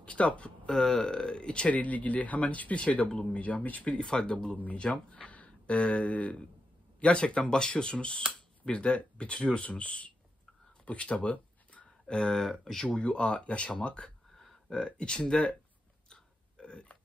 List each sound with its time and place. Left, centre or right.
0.0 s speech: left
0.7 s speech: centre
1.7 s speech: left
4.0 s speech: left
10.9 s a sound: left
12.2 s speech: centre
12.9 s speech: left
14.3 s a sound: centre
14.7 s speech: left
16.1 s burping: left